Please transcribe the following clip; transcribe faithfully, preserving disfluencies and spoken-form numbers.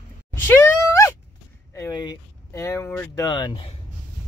Shoo! Anyway, and we're done.